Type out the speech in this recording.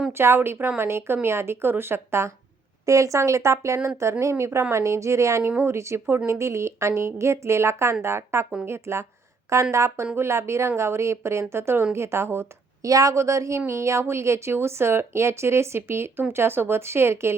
तुमच्या आवडीप्रमाणे कमी अधिक करू शकता. तेल चांगले तापल्यानंतर नेहमीप्रमाणे जिरे आणि मोहरीची फोडणी दिली आणि घेतलेला कांदा टाकून घेतला. कांदा आपण गुलाबी रंगावर येईपर्यंत तळून घेत आहोत. या अगोदरही मी या हुलग्याची उसळ याची रेसिपी तुमच्यासोबत शेअर केली.